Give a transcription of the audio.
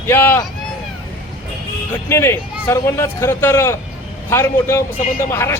या घटनेने सर्वांनाच खरं तर फार मोठं संबंध महाराष्ट्र.